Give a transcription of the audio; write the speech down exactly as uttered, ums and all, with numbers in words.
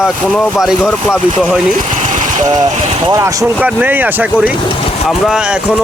কোনো বাড়িঘর প্লাবিত হয়নি, আহ, হওয়ার আশঙ্কা নেই আশা করি। আমরা এখনও।